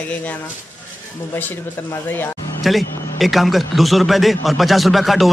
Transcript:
लगेगा ना। मुबशिर पुत्र मज़ा ही आ। चले एक काम कर, 200 रुपए दे और 50 रुपए काट।